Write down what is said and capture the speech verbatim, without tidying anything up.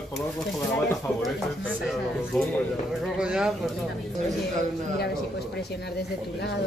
Color rojo de la bata favorece, pero ya los rojos ya. Rojo ya, pues no. Oye, mira a ver si puedes presionar desde tu lado.